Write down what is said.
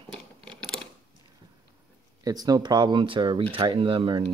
It's no problem to retighten them and